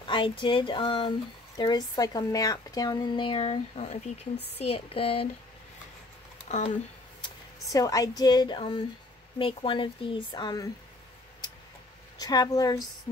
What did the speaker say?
I did, there is like a map down in there. I don't know if you can see it good. So I did make one of these traveler's